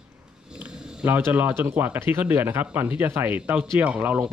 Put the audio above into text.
เราจะรอจนกว่ากะทิเขาเดือดนะครับก่อนที่จะใส่เต้าเจี้ยวของเราลง